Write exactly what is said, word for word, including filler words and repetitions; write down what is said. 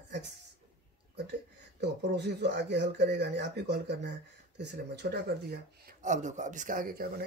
X कटे, देखो पड़ोसी तो आगे हल करेगा नहीं, आप ही को हल करना है, तो इसलिए मैं छोटा कर दिया। अब देखो अब इसका आगे क्या बना।